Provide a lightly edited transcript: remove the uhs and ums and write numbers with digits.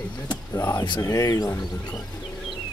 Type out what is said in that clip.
Ja, hij heeft een heel andere kop.